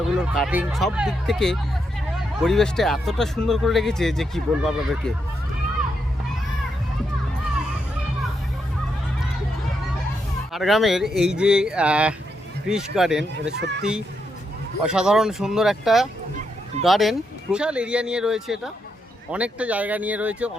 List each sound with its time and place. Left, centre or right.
0.3 s speech: centre
10.5 s speech: centre
13.6 s speech: right
14.8 s speech: centre